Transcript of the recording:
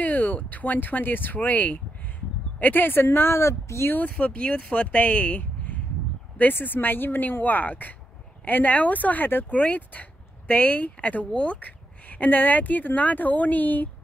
2, 2023. It is another beautiful, beautiful day. This is my evening walk. And I also had a great day at work. And I did not only